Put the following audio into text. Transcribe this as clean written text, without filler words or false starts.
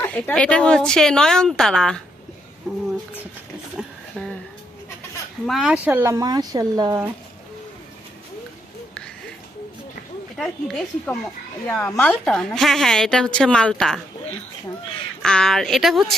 এটা হচ্ছে নয়নতারা। ও আচ্ছা, ঠিক আছে। মাশাআল্লাহ মাশাআল্লাহ। এটা কি দেশি কম ইয়া মালটা না? হ্যাঁ হ্যাঁ, এটা হচ্ছে মালটা। আচ্ছা। আর এটা হচ্ছে।